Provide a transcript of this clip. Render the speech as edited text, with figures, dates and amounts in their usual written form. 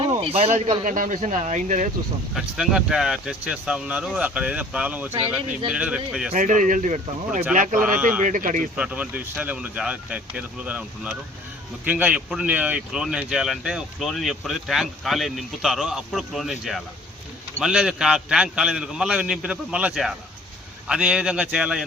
Biological contamination అయిందో లేదో చూస్తాం. ఖచ్చితంగా టెస్ట్ చేస్తా ఉన్నారు. అక్కడ ఏదైనా ప్రాబ్లం వచ్చిన వెంటనే ఇమ్మీడియట్గా రెక్టిఫై చేస్తున్నారు. ఫ్రైడే రిజల్ట్ పెడతాము. ఇప్పుడు చాలా బ్లాక్ కలర్ అయితే ఇమీడియట్ కడిగిస్తాం. ఇప్పుడు అటువంటి విషయాలు ఏమన్నా చాలా కేర్ఫుల్గానే ఉంటున్నారు. ముఖ్యంగా ఎప్పుడు క్లోరినేషన్ చేయాలంటే, క్లోరిన్ ఎప్పుడైతే ట్యాంక్ ఖాళీ నింపుతారో అప్పుడు క్లోరినేషన్ చేయాలి. మళ్ళీ అది ట్యాంక్ ఖాళీ నింపుకో మళ్ళీ అవి నింపినప్పుడు మళ్ళీ చేయాలి. అది ఏ విధంగా చేయాలా?